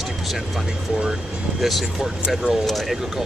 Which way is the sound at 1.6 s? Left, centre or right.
Centre.